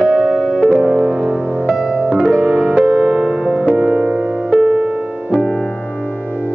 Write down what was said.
(no speech)